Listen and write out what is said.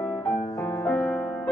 (no speech)